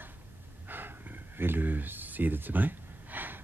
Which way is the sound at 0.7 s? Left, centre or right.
Right.